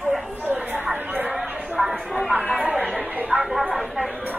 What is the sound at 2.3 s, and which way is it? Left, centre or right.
Chatter, right.